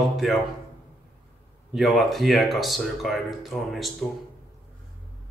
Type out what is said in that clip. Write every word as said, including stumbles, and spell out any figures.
Nauttia jalat hiekassa, joka ei nyt onnistu.